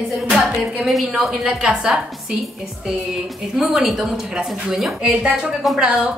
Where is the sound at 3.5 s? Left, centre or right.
Centre.